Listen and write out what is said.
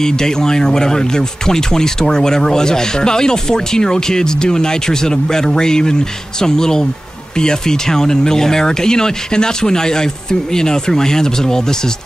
Dateline or whatever, their 2020 story or whatever it was, about, you know, 14-year-old kids doing nitrous at a rave in some little BFE town in Middle America, you know, and that's when I threw my hands up and said, well, this is